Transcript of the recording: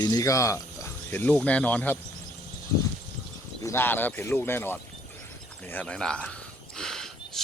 ปีนี้ก็เห็นลูกแน่นอนครับ ปีหน้านะครับ เห็นลูกแน่นอน นี่ฮะน้อยหนา